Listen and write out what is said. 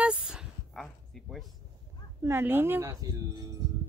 Ah, sí pues. Una línea. Láminas y el...